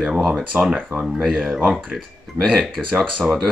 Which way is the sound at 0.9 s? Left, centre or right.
Right.